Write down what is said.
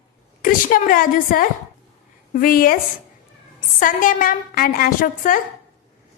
Krishnam Raju sir, VS Sandhya ma'am and Ashok sir.